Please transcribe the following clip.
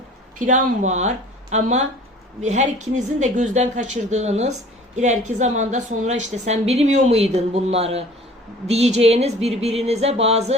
Plan var ama her ikinizin de gözden kaçırdığınız, ileriki zamanda sonra işte sen bilmiyor muydun bunları diyeceğiniz birbirinize bazı.